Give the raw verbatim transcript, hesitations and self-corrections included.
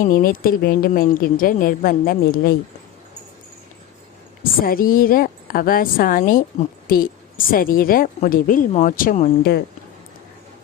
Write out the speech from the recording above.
நினைத்தல் வேண்டுமென்கின்ற நிர்பந்தம் இல்லை. சரீர அவசானே முக்தி. சரீர முடிவில் மோட்சம் உண்டு.